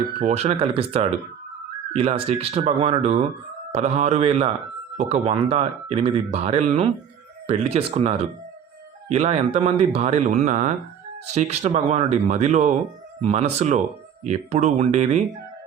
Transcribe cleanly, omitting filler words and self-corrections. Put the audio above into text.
పోషణ కల్పిస్తాడు. ఇలా శ్రీకృష్ణ భగవానుడు 16,108 భార్యలను పెళ్లి చేసుకున్నారు. ఇలా ఎంతమంది భార్యలు ఉన్నా శ్రీకృష్ణ భగవానుడి మదిలో మనసులో ఎప్పుడూ ఉండేది.